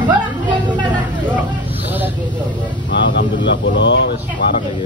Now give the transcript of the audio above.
Alhamdulillah bolo wis wareg iki.